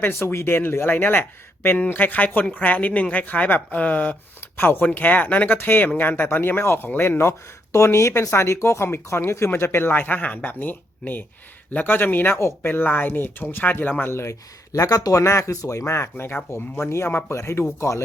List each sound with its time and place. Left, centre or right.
0.0 s speech: left
4.4 s speech: left
4.9 s speech: left
5.6 s speech: left
7.2 s speech: left
9.9 s speech: left
14.1 s speech: left